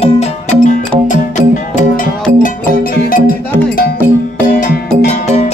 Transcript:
(no speech)